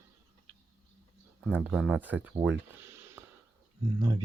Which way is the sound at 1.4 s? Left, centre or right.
Centre.